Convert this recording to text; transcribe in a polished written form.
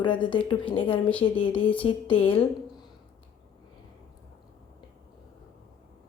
গুঁড়া দুধে একটু ভিনেগার মিশিয়ে দিয়ে দিয়েছি তেল।